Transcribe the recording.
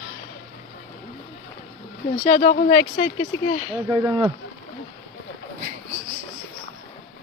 Masyado akong na-excite kasi kaya. 階段が。